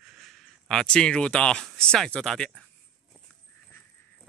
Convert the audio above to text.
进入到下一座大殿。